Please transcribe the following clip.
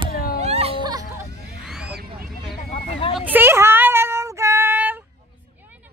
Say hi, little girl!